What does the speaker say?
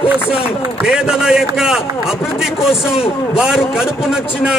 కోసం, పేదల యొక్క అభివృద్ధి కోసం వారు కడుపు నచ్చిన.